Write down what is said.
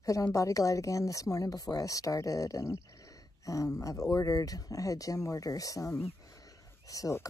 Put on BodyGlide again this morning before I started, and I had Jim order some silk